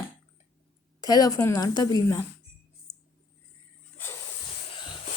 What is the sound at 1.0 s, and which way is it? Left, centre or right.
A woman's voice, centre.